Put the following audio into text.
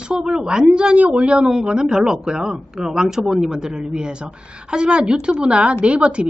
수업을 완전히 올려놓은 거는 별로 없고요. 왕초보님들을 위해서. 하지만 유튜브나 네이버 TV,